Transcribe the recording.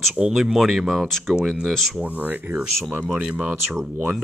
Only money amounts go in this one right here. So my money amounts are $1.